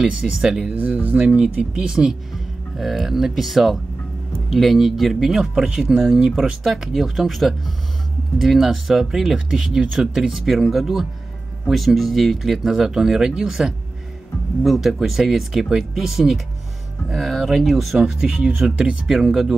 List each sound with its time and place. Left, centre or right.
0.0 s speech: centre
0.7 s speech: right
1.2 s speech: centre